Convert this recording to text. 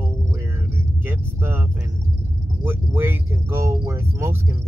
Where to get stuff and where you can go, where it's most convenient.